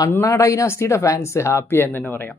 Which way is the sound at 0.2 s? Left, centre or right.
Left.